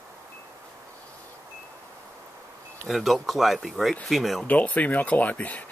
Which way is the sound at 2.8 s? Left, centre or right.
Centre.